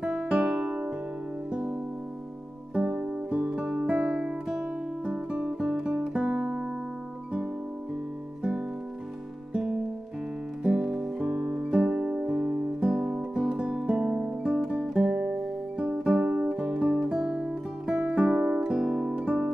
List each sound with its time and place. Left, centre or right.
0.0 s music: centre
0.7 s music: right
3.0 s guitar: right
9.5 s music: centre; by 12.7 s right
12.8 s music: centre
14.6 s music: right
15.0 s guitar: centre
16.0 s music: right
16.9 s guitar: centre; by 18.7 s right
18.7 s music: centre